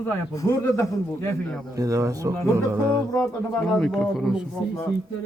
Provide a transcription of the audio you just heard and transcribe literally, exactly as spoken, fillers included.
Yapılmış. Shu yerda dafn bo'lgan. Defin yapılmış. Bedava Burada sokuyorlar. Ko'proq nimalar bor, ulug'roqlar.